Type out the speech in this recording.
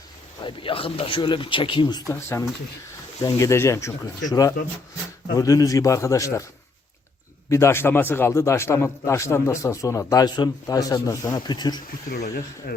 Ay bir yakında şöyle bir çekeyim usta. Senin ben gideceğim çünkü. Şura gördüğünüz gibi arkadaşlar. Bir daşlaması kaldı. Daştan sonra Dyson, Dyson'dan sonra pütür. Pütür olacak. Evet.